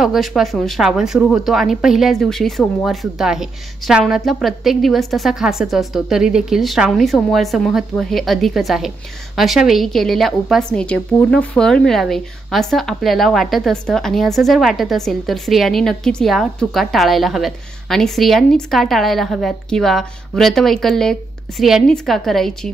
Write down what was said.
ऑगस्टपासून श्रावण सुरू होतो आणि पहिल्याच दिवशी सोमवार सुद्धा आहे. श्रावणातला प्रत्येक दिवस तसा खासच असतो, तरी देखील श्रावणी सोमवारचं महत्त्व हे अधिकच आहे. अशा वेळी केलेल्या उपासनेचे पूर्ण फळ मिळावे असं आपल्याला वाटत असतं आणि असं जर वाटत असेल तर स्त्रियांनी नक्कीच या चुका टाळायला हव्यात. आणि स्त्रियांनीच का टाळायला हव्यात किंवा व्रतवैकल्य स्त्रियांनीच का करायची?